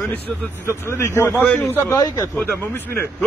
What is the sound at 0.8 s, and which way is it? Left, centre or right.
Speech, left.